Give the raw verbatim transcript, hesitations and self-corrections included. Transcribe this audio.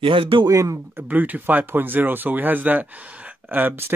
It has built-in Bluetooth five point zero, so it has that uh,